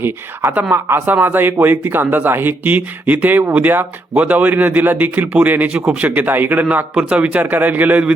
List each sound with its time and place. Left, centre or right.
0.0 s speech: right